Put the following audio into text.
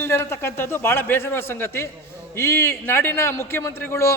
ಇರತಕ್ಕಂಥದ್ದು ಭಾಳ ಬೇಸರವಾದ ಸಂಗತಿ. ಈ ನಾಡಿನ ಮುಖ್ಯಮಂತ್ರಿಗಳು.